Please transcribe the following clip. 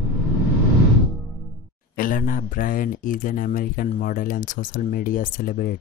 Elana Bryan is an American model and social media celebrity.